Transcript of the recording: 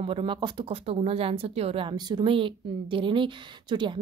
ठाउँहरूमा कस्तो कस्तो हुन जान्छ, त्योहरू हामी सुरुमै धेरै नै चोटि हामी।